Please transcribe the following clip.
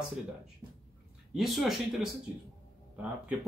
Facilidade. Isso eu achei interessantíssimo, tá? Porque,